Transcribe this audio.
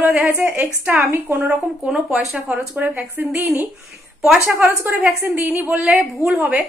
দেওয়া হয়েছে। এক্সট্রা আমি কোনো রকম কোনো পয়সা খরচ করে ভ্যাকসিন দিইনি। পয়সা খরচ করে ভ্যাকসিন দিইনি বললে ভুল হবে।